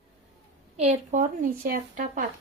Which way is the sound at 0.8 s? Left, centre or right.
Right.